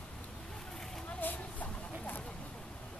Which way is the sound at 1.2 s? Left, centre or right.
Left.